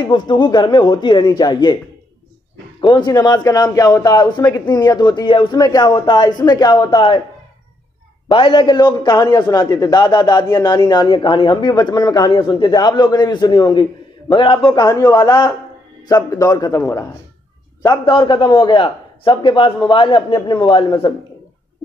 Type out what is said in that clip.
गुफ्तगू घर में होती रहनी चाहिए। कौन सी नमाज का नाम क्या होता है, उसमें कितनी नियत होती है, उसमें क्या होता है, इसमें क्या होता है। पहले के लोग कहानियां सुनाते थे, दादा दादियां नानी नानियां कहानी, हम भी बचपन में कहानियां सुनते थे, आप लोगों ने भी सुनी होंगी, मगर आपको कहानियों वाला सब दौर खत्म हो रहा है, सब दौर खत्म हो गया। सबके पास मोबाइल है, अपने अपने मोबाइल में सब।